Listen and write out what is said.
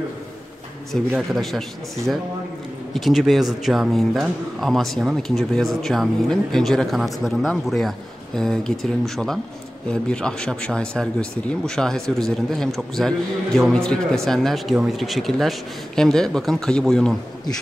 Sevgili arkadaşlar, size 2. Beyazıt Camii'nden, Amasya'nın 2. Beyazıt Camii'nin pencere kanatlarından buraya getirilmiş olan bir ahşap şaheser göstereyim. Bu şaheser üzerinde hem çok güzel geometrik desenler, geometrik şekiller hem de bakın kayı boyunun